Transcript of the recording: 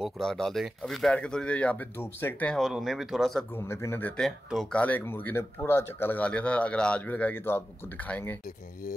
और खुराक डाल देंगे। अभी बैठ के थोड़ी देर यहाँ पे धूप सेकते हैं और उन्हें भी थोड़ा सा घूमने फिरने देते हैं। तो कल एक मुर्गी ने पूरा चक्कर लगा लिया था, अगर आज भी लगाएगी तो आपको दिखाएंगे। देखें ये।